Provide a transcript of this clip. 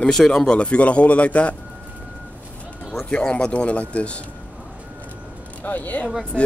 Let me show you the umbrella. If you're going to hold it like that, work your arm by doing it like this. Oh, yeah? It works.